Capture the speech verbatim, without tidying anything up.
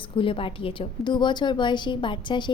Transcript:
স্কুলে পাঠিয়েছো। দু বছর বয়সী বাচ্চা সে।